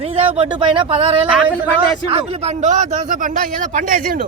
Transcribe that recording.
శ్రీదేవి బొడ్డు పైన 16 ఏళ్ళ వయసులో ఆపిల్ పండు, దోస పండు ఏదో పండు వేసిండు.